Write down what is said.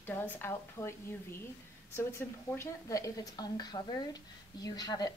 does output UV, so it's important that if it's uncovered, you have it